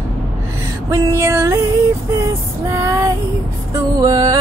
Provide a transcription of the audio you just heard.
When you leave this life, the world.